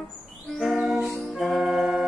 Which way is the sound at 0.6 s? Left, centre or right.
Centre.